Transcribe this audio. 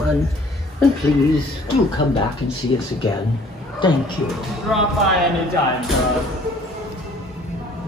And please do come back and see us again. Thank you. Drop by anytime, Charles.